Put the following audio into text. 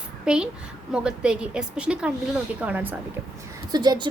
Pain മുഖത്തേക്ക്, especially കണ്ണിൽ നോക്കി കാണാൻ സാധിക്കും. So judge.